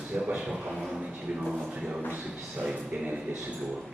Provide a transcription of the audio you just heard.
Başbakanlığın 2016 18 sayılı genelgesi doğrultusunda.